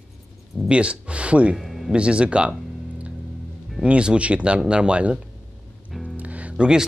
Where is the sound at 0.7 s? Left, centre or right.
Right.